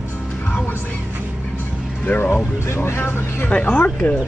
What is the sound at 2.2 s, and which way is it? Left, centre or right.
Speech, left.